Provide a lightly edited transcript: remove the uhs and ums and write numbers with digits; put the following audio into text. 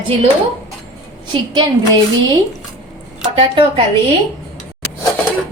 బజ్జీలు, chicken gravy, potato curry.